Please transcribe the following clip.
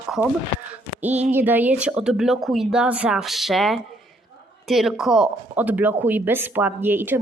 I nie dajecie odblokuj na zawsze, tylko odblokuj bezpłatnie i to.